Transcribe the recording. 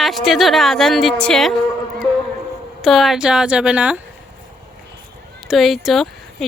আসতে ধরে আজান দিচ্ছে, তো আর যাওয়া যাবে না। তো এই তো।